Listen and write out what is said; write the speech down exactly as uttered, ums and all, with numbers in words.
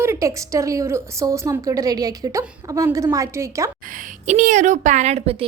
ഒരു ടെക്സ്ചറിൽ ഈ ഒരു സോസ് നമുക്കിവിടെ റെഡിയാക്കി കിട്ടും. അപ്പോൾ നമുക്കിത് മാറ്റി വയ്ക്കാം. ഇനി ഈ ഒരു പാൻ അടുപ്പത്തേക്ക്.